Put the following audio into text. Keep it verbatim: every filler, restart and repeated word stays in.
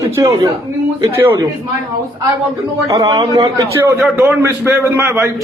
پچھے ہو جاؤ، پچھے ہو جاؤ۔ It is my house. I want to know what آرام نال پچھے ہو جاؤ۔ Don't misbehave with my wife.